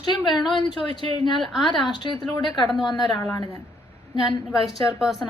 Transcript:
രാഷ്ട്രീയം വേണോ എന്ന് ചോദിച്ചു കഴിഞ്ഞാൽ ആ രാഷ്ട്രീയത്തിലൂടെ കടന്നു വന്ന ഒരാളാണ് ഞാൻ. ഞാൻ വൈസ് ചെയർപേഴ്സൺ.